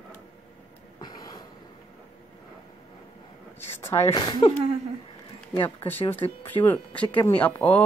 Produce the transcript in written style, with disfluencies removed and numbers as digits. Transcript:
She's tired. Yeah, because she kept me up all.